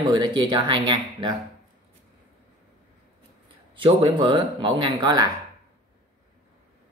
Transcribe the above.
10 ta chia cho 2 ngăn được. Số quyển vở mỗi ngăn có là.